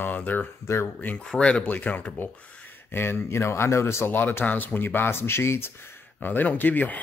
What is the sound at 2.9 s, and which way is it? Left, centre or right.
Speech, left.